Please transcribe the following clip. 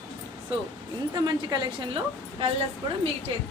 So ఇంత మంచి కలెక్షన్లో కలర్స్ కూడా మీకు.